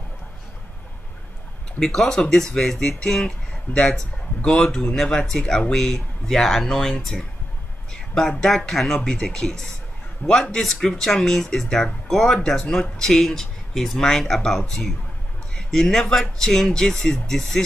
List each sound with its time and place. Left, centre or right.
1.8 s speech: centre